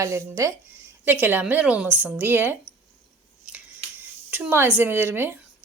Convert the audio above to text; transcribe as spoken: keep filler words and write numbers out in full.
Yerlerinde lekelenmeler olmasın diye. Tüm malzemelerimi